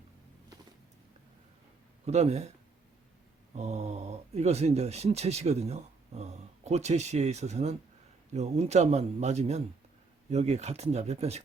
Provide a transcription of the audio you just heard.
그 다음에 이것은 이제 신체시거든요. 고체시에 있어서는 요 운자만 맞으면 여기에 같은 자 몇 변씩.